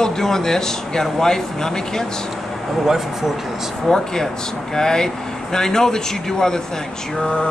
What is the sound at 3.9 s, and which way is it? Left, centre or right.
Speech, centre.